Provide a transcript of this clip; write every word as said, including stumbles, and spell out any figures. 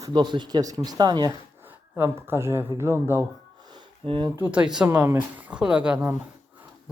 W dosyć kiepskim stanie. Ja Wam pokażę, jak wyglądał. Tutaj co mamy? Kolega nam